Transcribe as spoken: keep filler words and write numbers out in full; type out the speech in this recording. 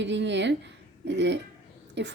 রিংয়ের এই যে।